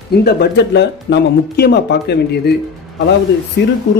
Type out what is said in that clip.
இந்த பட்ஜெட்டில் நாம் முக்கியமாக பார்க்க வேண்டியது, அதாவது சிறு குறு